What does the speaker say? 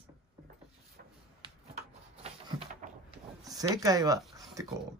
正解はってこう。